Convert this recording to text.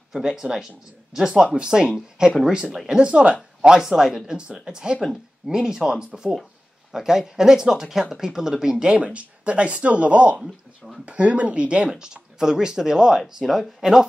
from vaccinations, just like we've seen happen recently. And it's not an isolated incident. It's happened many times before, okay? And that's not to count the people that have been damaged, that they still live on, right, permanently damaged for the rest of their lives, you know? And